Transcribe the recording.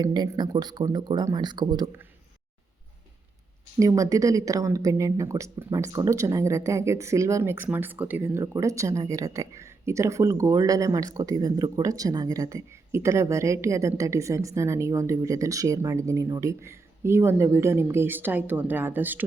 ಪೆಂಡೆಂಟ್ನ ಕೊಡಿಸ್ಕೊಂಡು ಕೂಡ ಮಾಡಿಸ್ಕೋಬೋದು. ನೀವು ಮಧ್ಯದಲ್ಲಿ ಈ ಥರ ಒಂದು ಪೆಂಡೆಂಟ್ನ ಕೊಡಿಸ್ಬಿಟ್ಟು ಮಾಡಿಸ್ಕೊಂಡು ಚೆನ್ನಾಗಿರುತ್ತೆ. ಹಾಗೆ ಸಿಲ್ವರ್ ಮಿಕ್ಸ್ ಮಾಡಿಸ್ಕೋತೀವಿ ಅಂದರೂ ಕೂಡ ಚೆನ್ನಾಗಿರುತ್ತೆ. ಈ ಥರ ಫುಲ್ ಗೋಲ್ಡಲ್ಲೇ ಮಾಡಿಸ್ಕೋತೀವಿ ಅಂದರೂ ಕೂಡ ಚೆನ್ನಾಗಿರುತ್ತೆ. ಈ ಥರ ವೆರೈಟಿ ಆದಂಥ ಡಿಸೈನ್ಸ್ನ ನಾನು ಈ ಒಂದು ವಿಡಿಯೋದಲ್ಲಿ ಶೇರ್ ಮಾಡಿದ್ದೀನಿ ನೋಡಿ. ಈ ಒಂದು ವಿಡಿಯೋ ನಿಮಗೆ ಇಷ್ಟ ಆಯಿತು ಅಂದರೆ ಆದಷ್ಟು.